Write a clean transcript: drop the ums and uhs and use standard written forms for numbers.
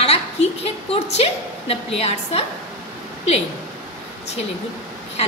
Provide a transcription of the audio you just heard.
তারা কী করছে না, players are playing, ছেলেগুলো।